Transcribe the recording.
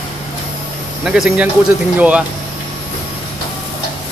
那个新疆过去挺远啊。